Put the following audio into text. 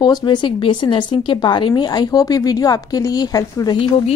Post basic BSc nursing के बारे में। I hope ये वीडियो आपके लिए हेल्पफुल रही होगी।